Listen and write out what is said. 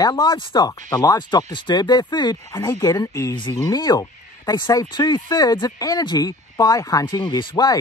Our livestock. The livestock disturb their food and they get an easy meal. They save 2/3 of energy by hunting this way.